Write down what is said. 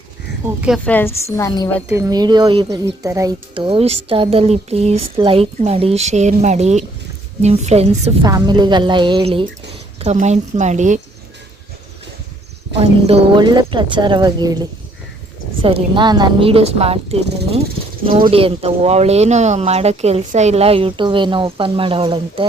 Okay friends, ನಾನು ಇವತ್ತಿನ video ಈ ಥರ ಇತ್ತು. ಇಷ್ಟ ಆದಲ್ಲಿ ಪ್ಲೀಸ್ ಲೈಕ್ ಮಾಡಿ, ಶೇರ್ ಮಾಡಿ, ನಿಮ್ಮ ಫ್ರೆಂಡ್ಸ್ ಫ್ಯಾಮಿಲಿಗೆಲ್ಲ ಹೇಳಿ, ಕಮೆಂಟ್ ಮಾಡಿ, ಒಂದು ಒಳ್ಳೆ ಪ್ರಚಾರವಾಗಿ ಹೇಳಿ, ಸರಿನಾ? ನಾನು ವೀಡಿಯೋಸ್ ಮಾಡ್ತಿದ್ದೀನಿ ನೋಡಿ ಅಂತ. ಅವಳೇನು ಮಾಡೋ ಕೆಲಸ ಇಲ್ಲ, ಯೂಟ್ಯೂಬ್ ಏನೋ ಓಪನ್ ಮಾಡೋವಳಂತೆ.